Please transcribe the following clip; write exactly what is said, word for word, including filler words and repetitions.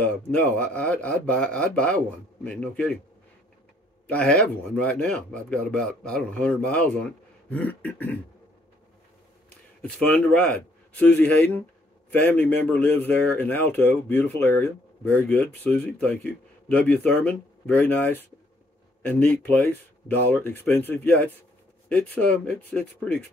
Uh, no, I, I'd, I'd buy I'd buy one. I mean, no kidding. I have one right now. I've got about, I don't know, a hundred miles on it. It's fun to ride. Susie Hayden, family member lives there in Alto. Beautiful area. Very good, Susie. Thank you. W. Thurman, very nice and neat place. Dollar expensive. Yeah, it's it's um it's it's pretty expensive.